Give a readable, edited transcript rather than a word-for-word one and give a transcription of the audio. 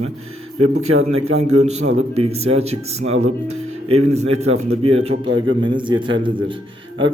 Ve bu kağıdın ekran görüntüsünü alıp bilgisayar çıktısını alıp evinizin etrafında bir yere toprağa gömmeniz yeterlidir.